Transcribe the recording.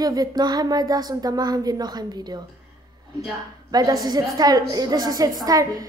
Wird noch einmal das und dann machen wir noch ein Video. Ja. Weil das ist jetzt Teil.